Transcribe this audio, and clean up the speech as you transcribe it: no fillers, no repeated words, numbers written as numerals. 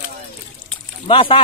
बस।